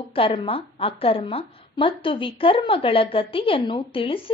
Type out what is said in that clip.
ಕರ್ಮ, ಅಕರ್ಮ ಮತ್ತು ವಿಕರ್ಮಗಳ ಗತಿಯನ್ನು ತಿಳಿಸಿ.